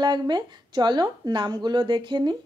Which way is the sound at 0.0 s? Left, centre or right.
Centre.